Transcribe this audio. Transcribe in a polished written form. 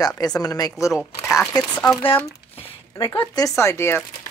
Up is I'm going to make little packets of them. And I got this idea.